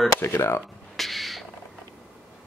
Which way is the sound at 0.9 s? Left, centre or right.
Centre.